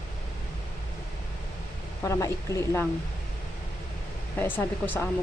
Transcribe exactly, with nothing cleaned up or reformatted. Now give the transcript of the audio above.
Para maikli lang. Kaya sabi ko sa amo.